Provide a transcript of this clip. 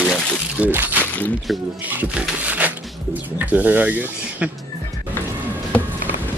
This winter vegetable. It's winter, I guess.